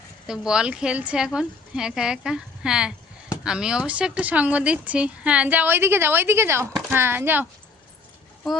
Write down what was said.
তো বল খেলছে এখন একা একা। হ্যাঁ, আমি অবশ্য একটু সঙ্গ দিচ্ছি। হ্যাঁ যাও, ওইদিকে যাও, ওইদিকে যাও। হ্যাঁ যাও। ও।